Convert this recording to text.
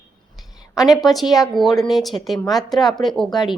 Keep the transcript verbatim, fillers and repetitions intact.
અને પછી આ ગોળને છે તે માત્ર આપણે ઓગાળી.